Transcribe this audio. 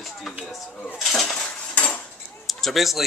Just do this. Oh. So basically.